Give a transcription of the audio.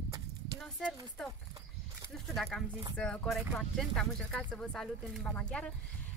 No, servus, top! Nu știu dacă am zis corect cu accent, am încercat să vă salut în limba maghiară.